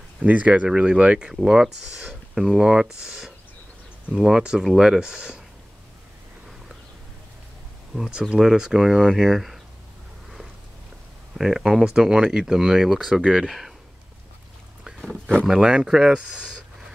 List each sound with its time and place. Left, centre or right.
0.2 s speech: right
1.3 s speech: centre
7.9 s speech: centre
11.3 s speech: centre
15.0 s speech: centre
15.4 s speech: centre